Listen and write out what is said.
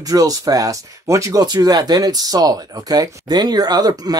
Drills fast. Once you go through that, then it's solid, okay? Then your other